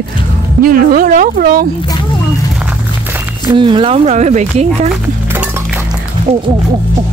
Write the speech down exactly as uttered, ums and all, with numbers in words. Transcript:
Như lửa đốt luôn. Ừ, lâu rồi mới bị kiến cắn. Ô, ô, ô, ô.